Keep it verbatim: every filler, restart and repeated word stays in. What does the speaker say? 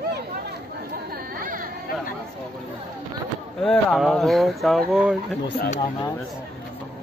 Sog' bo'l, sog' bo'l. Do'stim, rahmat.